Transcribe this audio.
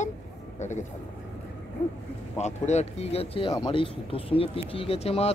এটাকে ছাড়লাম। পাথরে আটকিয়ে গেছে, আমার এই সুতোর সঙ্গে পেঁচিয়ে গেছে মাছ।